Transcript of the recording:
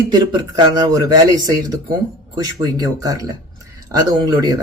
திருப்பறதுக்கான ஒரு வேலை செய்யறதுக்கும் குஷ்பு இங்கே உட்காரல. அது உங்களுடைய.